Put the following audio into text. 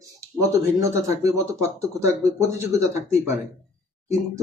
মত ভিন্নতা থাকবে, মত পার্থক্য থাকবে, প্রতিযোগিতা থাকতেই পারে, কিন্তু।